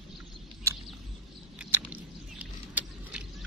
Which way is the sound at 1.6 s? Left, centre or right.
Centre.